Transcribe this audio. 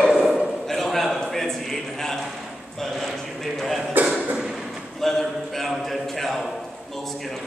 I don't have a fancy 8.5 by 11 sheet of paper. I have this leather-bound dead cow moleskin.